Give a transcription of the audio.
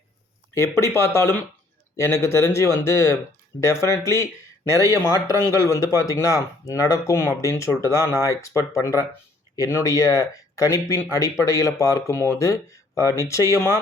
எப்படி பார்த்தாலும் எனக்கு தெரிஞ்சு வந்து டெஃபினெட்லி நிறைய மாற்றங்கள் வந்து பார்த்திங்கன்னா நடக்கும் அப்படின்னு சொல்லிட்டு தான் நான் எக்ஸ்பெக்ட் பண்ணுறேன். என்னுடைய கணிப்பின் அடிப்படையில் பார்க்கும்போது நிச்சயமாக.